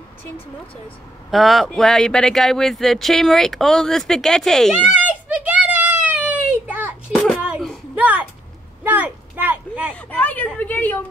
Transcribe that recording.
Tin tomatoes. Oh, well, you better go with the turmeric or the spaghetti. Yay, spaghetti! Actually, no. No. No, no, no, no. I get spaghetti on.